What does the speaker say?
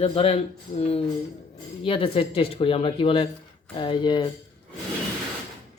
ধরেন ইয়েতে টেস্ট করি আমরা, কি বলে, এই যে।